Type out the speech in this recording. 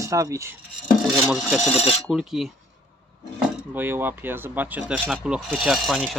Stawić. Możemy uzyskać sobie też kulki, bo je łapie. Zobaczcie też na kulochwycie, jak fajnie się